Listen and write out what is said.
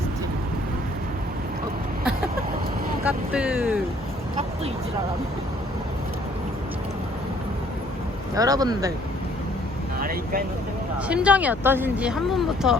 까뜨. 까뜨 이지랄하네. 여러분들 심정이 어떠신지 한 분부터.